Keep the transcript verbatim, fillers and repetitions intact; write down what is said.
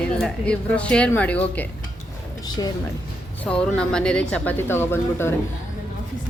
ಇಲ್ಲ, ಇಬ್ಬರು ಶೇರ್ ಮಾಡಿ. ಓಕೆ, ಶೇರ್ ಮಾಡಿ. ಸೊ ಅವರು ನಮ್ಮ ಮನೇಲಿ ಚಪಾತಿ ತೊಗೊಬಂದ್ಬಿಟ್ಟವ್ರೆ.